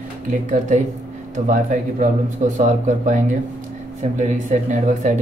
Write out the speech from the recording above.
Click करते ही तो wifi की प्रॉब्लम्स को सॉल्व कर पाएंगे। Simply reset network setting.